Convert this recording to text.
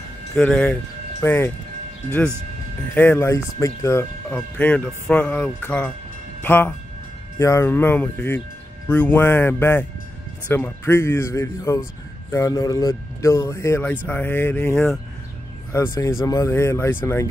Good ass, man. Just headlights make the appearance, the front of the car pop. Y'all remember, if you rewind back to my previous videos, y'all know the little dull headlights I had in here. I seen some other headlights and I